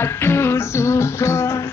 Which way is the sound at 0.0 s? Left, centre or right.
Left.